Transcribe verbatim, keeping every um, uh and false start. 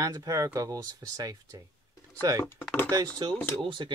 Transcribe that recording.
And a pair of goggles for safety. So with those tools, you're also going